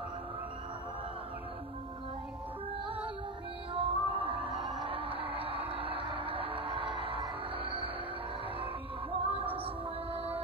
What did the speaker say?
Like pray you'll be on. It watches.